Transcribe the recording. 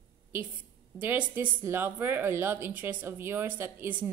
If there's this lover or love interest of yours that is